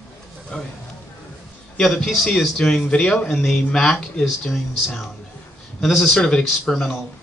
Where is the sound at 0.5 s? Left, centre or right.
Centre.